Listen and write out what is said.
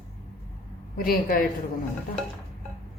മുരിങ്ങക്കായ ഇട്ട് കൊടുക്കുന്നുണ്ട് കേട്ടോ.